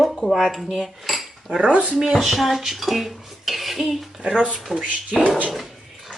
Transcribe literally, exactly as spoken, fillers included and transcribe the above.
Dokładnie rozmieszać i, i rozpuścić.